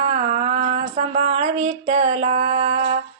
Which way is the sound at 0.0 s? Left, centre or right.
Right.